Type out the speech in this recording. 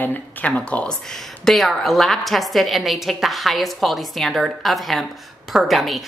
Chemicals. They are lab tested and they take the highest quality standard of hemp per gummy.